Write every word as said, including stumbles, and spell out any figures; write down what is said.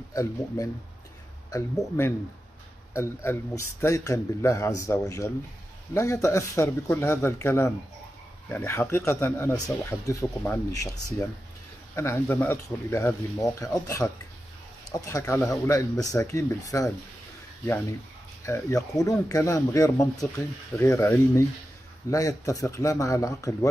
المؤمن؟ المؤمن المستيقن بالله عز وجل لا يتأثر بكل هذا الكلام. يعني حقيقة أنا سأحدثكم عني شخصيا، أنا عندما أدخل إلى هذه المواقع أضحك، أضحك على هؤلاء المساكين بالفعل. يعني يقولون كلام غير منطقي، غير علمي، لا يتفق لا مع العقل.